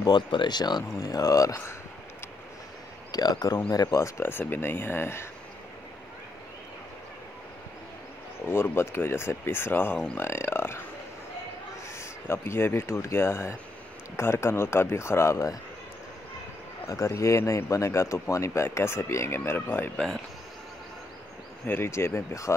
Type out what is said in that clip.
बहुत परेशान हूँ यार, क्या करूँ, मेरे पास पैसे भी नहीं हैं। गुर्बत की वजह से पिस रहा हूँ मैं यार। अब ये भी टूट गया है, घर का नलका भी ख़राब है। अगर ये नहीं बनेगा तो पानी कैसे पिएंगे मेरे भाई बहन। मेरी जेबें भी।